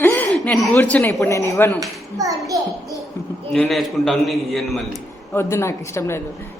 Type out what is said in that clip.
నేను కూర్చున్నా ఇప్పుడు, నేను ఇవ్వను. నేను వేసుకుంటాను, నీకు ఇయ్యను మళ్ళీ. వద్దు, నాకు ఇష్టం లేదు.